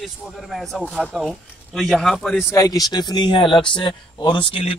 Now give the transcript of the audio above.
इसको अगर मैं ऐसा उठाता हूँ तो यहाँ पर इसका एक स्टेफनी है अलग से, और उसके लिए।